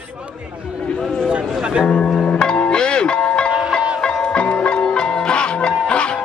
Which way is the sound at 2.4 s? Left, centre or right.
Left.